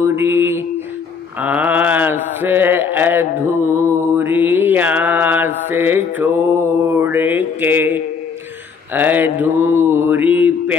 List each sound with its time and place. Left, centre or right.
0.0 s mantra: centre